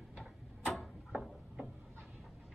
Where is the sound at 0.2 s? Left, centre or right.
Centre.